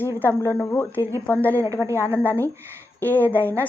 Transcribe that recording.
జీవితంలో నువ్వు తిరిగి పొందలేనటువంటి ఆనందాన్ని ఏదైనా.